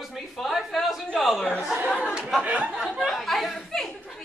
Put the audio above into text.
Me $5,000. I think.